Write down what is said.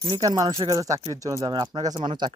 আপনি কেন মানুষের কাছে চাকরির জন্য যাবেন? আপনার কাছে মানুষ চাকরি।